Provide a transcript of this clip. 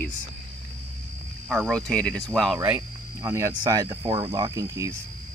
Are rotated as well, right? On the outside, the four locking keys.